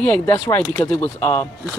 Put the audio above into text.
Yeah, that's right, because it was, this